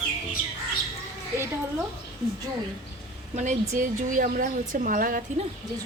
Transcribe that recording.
এইটা হলো জুই, মানে যে জুই আমরা হচ্ছে মালা গাঁথি না, যে।